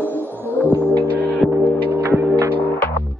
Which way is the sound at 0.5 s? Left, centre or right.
Centre.